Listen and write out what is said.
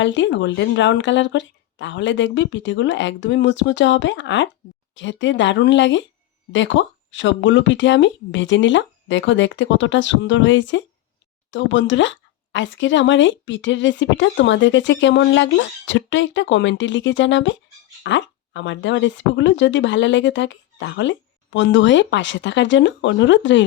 পাল্টিয়ে golden brown colour করে, তাহলে দেখবে পিঠেগুলো একদমই মুচমুচে হবে আর খেতে দারুণ লাগে। দেখো সবগুলো পিঠে আমি ভেজে নিলাম, দেখো দেখতে কতটা সুন্দর হয়েছে। তো বন্ধুরা, আজকের আমার এই পিঠের রেসিপিটা তোমাদের কাছে কেমন লাগলো ছোট্ট একটা কমেন্টে লিখে জানাবে। আর আমার দেওয়া রেসিপিগুলো যদি ভালো লেগে থাকে তাহলে বন্ধু হয়ে পাশে থাকার জন্য অনুরোধ রইল।